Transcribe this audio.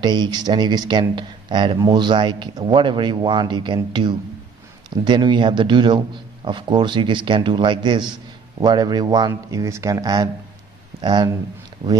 Text, and you guys can add mosaic, whatever you want you can do. Then we have the doodle. Of course you guys can do like this, whatever you want you guys can add. And we